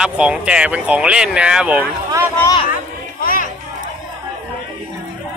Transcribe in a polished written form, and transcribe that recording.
ของแจกเป็นของเล่นนะครับผม พ่อพ่อ